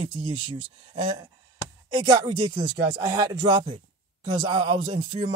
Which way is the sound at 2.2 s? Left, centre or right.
Centre.